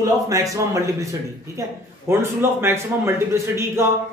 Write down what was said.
Of maximum multiplicity, ठीक है। Hund's rule of maximum multiplicity का।